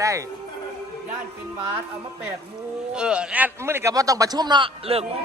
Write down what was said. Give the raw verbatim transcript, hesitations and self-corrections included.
ได้ ย่านเป็นวาดเอามาแปดหมู เออแล้วมื่อนี้ก็บ่ต้องประชุมเนาะเลิก